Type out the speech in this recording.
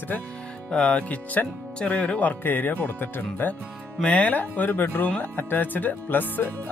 Kitchen, ചെറിയൊരു work area കൊടുത്തിട്ടുണ്ട്. മേലെ ഒരു bedroom attached plus.